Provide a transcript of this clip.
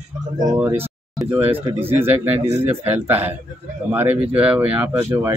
और इस जो है इसकी डिजीज़ है, नई डिजीज़ ये फैलता है। हमारे भी जो है वो यहाँ पर जो।